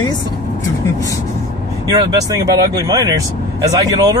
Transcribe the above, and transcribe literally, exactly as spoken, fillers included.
You know the best thing about ugly miners? As I get older,